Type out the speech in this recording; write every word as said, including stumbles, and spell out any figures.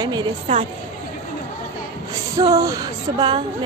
मेरे साथ। सो, सुबह।